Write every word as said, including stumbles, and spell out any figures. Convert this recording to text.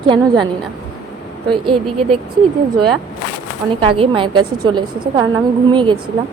কেন জানি না। তো এইদিকে দেখছি যে জয়া অনেক আগেই মায়ের কাছে চলে এসেছে, কারণ আমি ঘুমিয়ে গেছিলাম।